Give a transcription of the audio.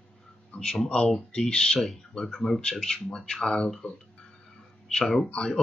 and some old DC locomotives from my childhood. So I